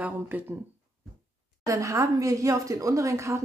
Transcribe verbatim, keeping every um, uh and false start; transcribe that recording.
Darum bitten. Dann haben wir hier auf den unteren Karten